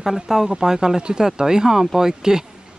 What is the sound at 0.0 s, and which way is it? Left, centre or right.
Speech, centre.